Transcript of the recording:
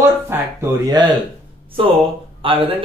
4 factorial. So ఆ విధంగా.